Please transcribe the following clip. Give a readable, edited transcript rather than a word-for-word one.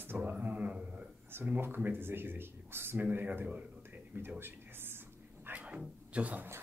とは、それも含めてぜひぜひおすすめの映画ではあるので見てほしいです。はい。ジョーさん。